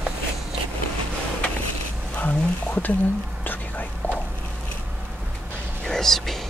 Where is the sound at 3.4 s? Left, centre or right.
Left.